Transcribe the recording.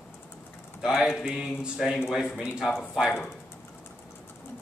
Diet being staying away from any type of fiber.